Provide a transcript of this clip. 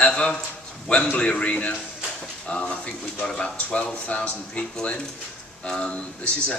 Ever, Wembley Arena. I think we've got about 12,000 people in. This is a